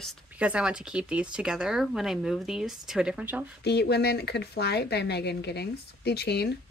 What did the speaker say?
Because I want to keep these together when I move these to a different shelf. The Women Could Fly by Megan Giddings. The Chain.